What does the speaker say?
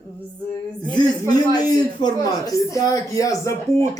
Зі зміною інформації. Так, я запутав.